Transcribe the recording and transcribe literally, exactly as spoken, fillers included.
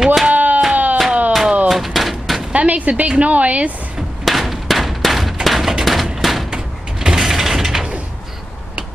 Whoa! That makes a big noise.